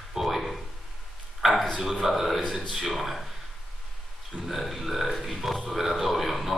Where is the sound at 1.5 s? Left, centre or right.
Centre.